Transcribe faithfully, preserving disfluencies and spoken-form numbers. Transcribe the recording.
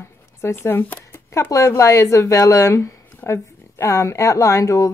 So some couple of layers of vellum. I've um, outlined all